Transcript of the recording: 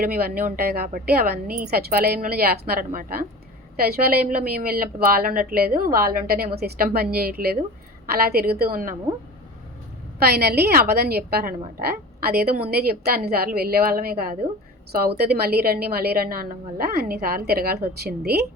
ఇవన్నీ ఉంటాయి కాబట్టి అవన్నీ సచివాలయంలోనే చేస్తున్నారనమాట. సచివాలయంలో మేము వెళ్ళినప్పుడు వాళ్ళు ఉండట్లేదు, వాళ్ళు ఉంటేనేమో సిస్టమ్ పని చేయట్లేదు. అలా తిరుగుతూ ఉన్నాము. ఫైనల్లీ అవ్వదని చెప్పారనమాట. అదేదో ముందే చెప్తే అన్నిసార్లు వెళ్ళే వాళ్ళమే కాదు. సో అవుతుంది మళ్ళీ రండి మళ్ళీ రండి అనడం వల్ల అన్నిసార్లు తిరగాల్సి వచ్చింది.